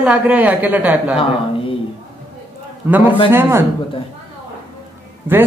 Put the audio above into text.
लग रहा है या अकेला टाइप लग रहा है? हाँ यही। नंबर 7 पता है।